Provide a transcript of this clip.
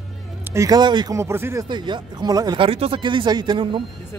Y como por decir este, ya, como el jarrito ese que dice ahí, tiene un nombre. Dice.